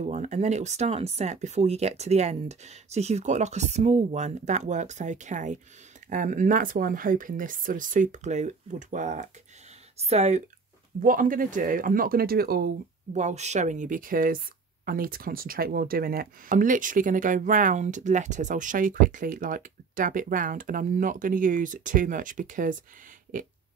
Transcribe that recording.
On, and then it will start and set before you get to the end. So if you've got like a small one, that works okay. And that's why I'm hoping this sort of super glue would work. So what I'm going to do, I'm not going to do it all while showing you because I need to concentrate while doing it. I'm literally going to go round the letters. I'll show you quickly, like dab it round, and I'm not going to use too much because it